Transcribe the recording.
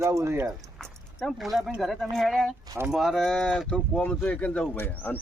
જવું છે યાર. ચમ ફૂલાભાઈ ઘરે તમે હેડ્યા? અમારે થોડું કોમ હતું, એક જ જવું ભાઈ. અને.